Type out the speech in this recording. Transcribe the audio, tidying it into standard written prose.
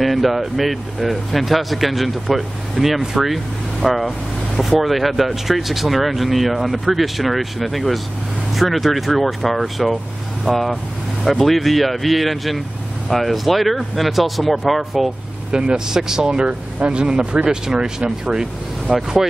And it made a fantastic engine to put in the M3. Before they had that straight six-cylinder engine on the previous generation, I think it was 333 horsepower. So I believe the V8 engine is lighter, and it's also more powerful than the six-cylinder engine in the previous generation M3. Quite